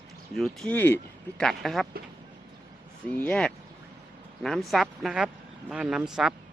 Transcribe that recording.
อยู่ที่พิกัดนะครับ สี่แยก น้ำซับนะครับ บ้านน้ำซับ